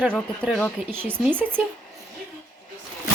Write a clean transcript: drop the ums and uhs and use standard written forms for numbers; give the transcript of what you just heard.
Роки, 3 роки і 6 місяців.